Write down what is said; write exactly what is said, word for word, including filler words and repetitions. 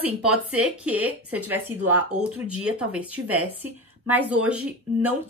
Assim, pode ser que se eu tivesse ido lá outro dia, talvez tivesse, mas hoje não.